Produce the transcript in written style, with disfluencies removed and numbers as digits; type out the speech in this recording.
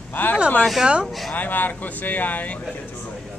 Hello, Marco. Hi, Marco, say hi.